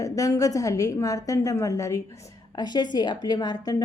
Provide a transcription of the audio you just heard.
दंग झाले मार्तंड मल्हारी. असेच हे आपले मार्तंड.